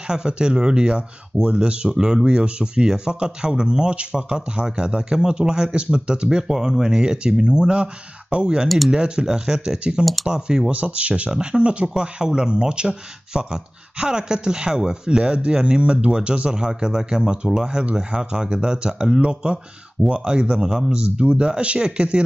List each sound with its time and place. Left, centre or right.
0.0 s speech: right
8.6 s speech: centre
8.9 s speech: right